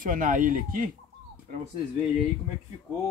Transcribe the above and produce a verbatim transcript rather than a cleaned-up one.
Adicionar ele aqui, para vocês verem aí como é que ficou.